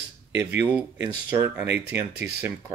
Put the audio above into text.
If you insert an AT&T SIM card.